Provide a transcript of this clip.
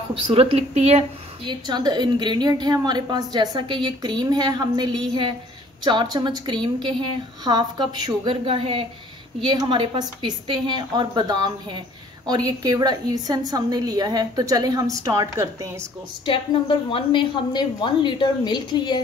खूबसूरत लगती है। ये चंद इंग्रेडिएंट हैं हमारे पास, जैसा कि ये क्रीम है हमने ली है, 4 चम्मच क्रीम के हैं, half cup sugar का है, ये हमारे पास पिस्ते हैं और बादाम हैं, और ये केवड़ा एसेंस हमने लिया है। तो चलें हम स्टार्ट करते हैं इसको। स्टेप नंबर 1 में हमने 1 लीटर मिल्क लिया।